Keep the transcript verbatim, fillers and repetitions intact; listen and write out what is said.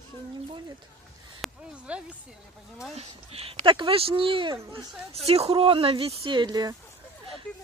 Не будет. Мы зря висели, понимаешь? Так вы ж не синхронно висели.